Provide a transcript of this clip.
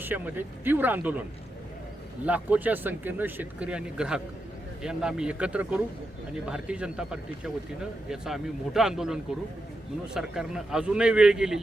भविष्यामध्ये तीव्र आंदोलन, लाखोच्या संख्येनं शेतकरी आणि ग्राहक यांना आम्ही एकत्र करू आणि भारतीय जनता पार्टीच्या वतीनं याचं आम्ही मोठं आंदोलन करू. म्हणून सरकारनं अजूनही वेळ गेलेली.